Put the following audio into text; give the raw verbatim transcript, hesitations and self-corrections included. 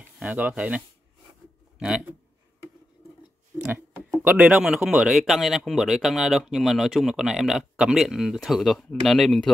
Đấy, các bác thấy này. Đấy. Đấy. Con Denon mà nó không mở được căng nên em không mở được căng ra đâu, nhưng mà nói chung là con này em đã cắm điện thử rồi, nó nên bình thường.